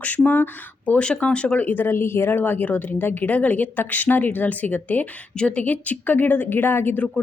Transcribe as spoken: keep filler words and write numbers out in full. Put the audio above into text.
ಸೂಕ್ಷ್ಮ ಪೋಷಕಾಂಶಗಳು ಇದರಲ್ಲಿ ಹೇರಳವಾಗಿರೋದ್ರಿಂದ ಗಿಡಗಳಿಗೆ ತಕ್ಷಣ ರಿಸಲ್ಟ್ ಸಿಗುತ್ತೆ. ಜೊತೆಗೆ ಚಿಕ್ಕ ಗಿಡದ ಗಿಡ ಆಗಿದ್ರೂ ಕೂಡ.